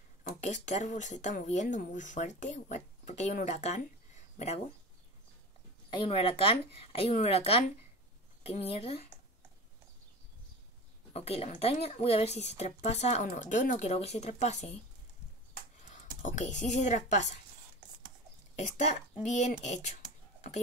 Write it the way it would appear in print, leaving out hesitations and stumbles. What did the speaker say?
Aunque este árbol se está moviendo muy fuerte. What? Porque hay un huracán. Bravo. Hay un huracán. Hay un huracán. ¿Qué mierda? Ok, la montaña. Voy a ver si se traspasa o no. Yo no quiero que se traspase. Ok, sí se traspasa. Está bien hecho. Ok.